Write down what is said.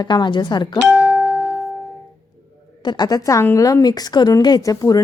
का माझ्यासारखं. तर आता चांगलं मिक्स करून घ्यायचं पूर्ण.